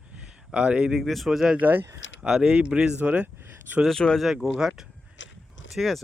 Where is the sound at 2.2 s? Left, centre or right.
Centre.